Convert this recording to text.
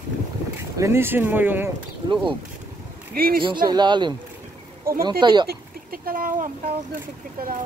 Linisin mo yung loob. Yung sa Linis lang. ilalim. O, Yung taya. Tik tik kalawang. Tawag doon, tik tik kalawang.